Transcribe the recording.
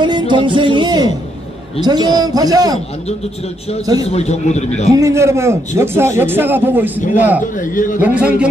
동생이 정영 과장 안전조치를 취할 수 있음을 경고드립니다. 국민 여러분, 역사가 보고 있습니다. 용산.